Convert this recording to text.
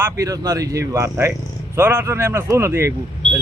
પીરસનારી જેવી વાત થાય. સૌરાષ્ટ્રને એમણે શું નથી આપ્યું?